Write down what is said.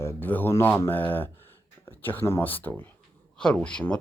Двигунами Техномашстрой. Хорошими.